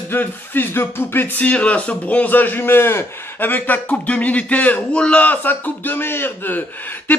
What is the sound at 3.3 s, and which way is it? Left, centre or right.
Speech, left.